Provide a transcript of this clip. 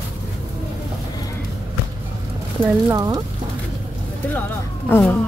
Lên ló. Ờ.